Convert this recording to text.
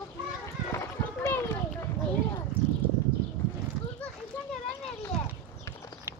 Dur, ilk önce ben vereyim.